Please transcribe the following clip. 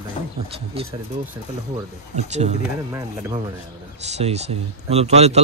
اچھا، اچھا۔ اے سارے دوست ہن لاہور دے۔ اچھا۔ او کدی میں لݙواوݨ آیا ودا۔ صحیح، صحیح۔ مطلب تہاݙے